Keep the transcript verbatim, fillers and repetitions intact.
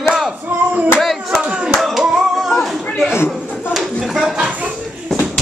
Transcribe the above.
Up. Make some.